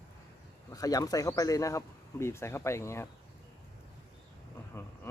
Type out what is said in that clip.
ขยำใส่เข้าไปเลยนะครับ บีบใส่เข้าไปอย่างเงี้ยครับ